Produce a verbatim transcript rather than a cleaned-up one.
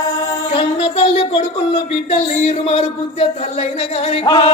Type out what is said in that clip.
కన్న తల్లి కొడుకుల్లో బిడ్డల్ని ఇరుమారు గుద్దే తల్లైన గాని.